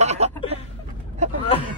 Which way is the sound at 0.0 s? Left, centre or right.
Right.